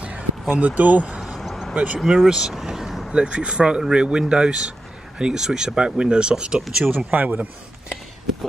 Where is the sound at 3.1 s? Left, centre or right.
Right.